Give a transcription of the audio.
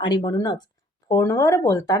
आणि म्हणूनच फोनवर बोलताना.